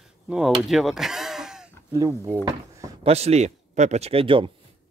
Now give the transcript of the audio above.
Ну, а у девок любовь. Пошли, Пепочка, идем.